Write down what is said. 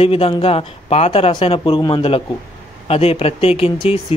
అదేవిధంగా పాత రసాయన పురుగు మందులకు, అదే ప్రత్యేకించి.